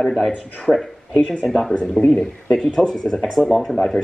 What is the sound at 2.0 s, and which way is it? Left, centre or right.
Speech, left.